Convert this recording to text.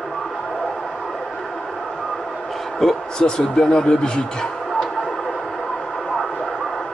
Oh, ça c'est Bernard de la Belgique.